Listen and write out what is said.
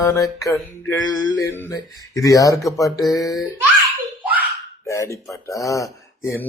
கண்கள் என்ன. இது யாருக்கு பாட்டு? டாடி பாட்டா? என்ன?